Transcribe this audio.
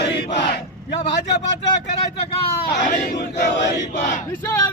या भाजपाचं करायचं काय? निषेध.